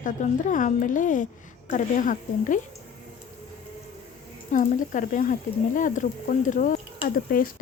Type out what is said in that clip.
ಅದು ಅಂದ್ರೆ ಆಮೇಲೆ ಕರಿಬೇವು ಹಾಕ್ತೀನಿ ರೀ. ಆಮೇಲೆ ಕರಿಬೇವು ಹಾಕಿದ್ಮೇಲೆ ಅದು ರುಬ್ಕೊಂಡಿರೋ ಅದು ಪೇಸ್ಟ್.